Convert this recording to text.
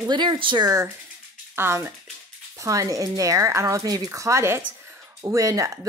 Literature pun in there. I don't know if any of you caught it. When